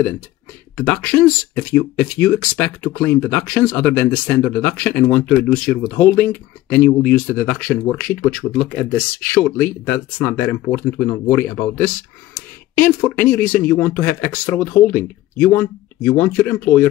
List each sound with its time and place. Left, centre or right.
0.7 s speech: centre